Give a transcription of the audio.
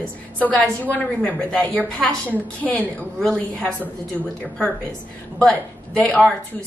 So guys, you want to remember that your passion can really have something to do with your purpose, but they are two